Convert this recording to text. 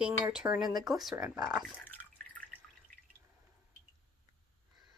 Their turn in the glycerin bath.